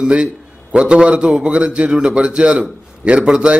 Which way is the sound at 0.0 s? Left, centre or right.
Centre.